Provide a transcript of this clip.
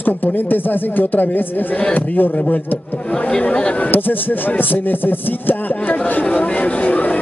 Componentes hacen que otra vez río revuelto. Entonces se necesita.